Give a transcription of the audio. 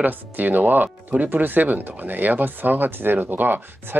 ラスっていうのは、777とかね、エアバス380とか、最